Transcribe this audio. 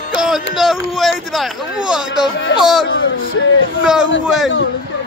God, no way did I... What the fuck? No way.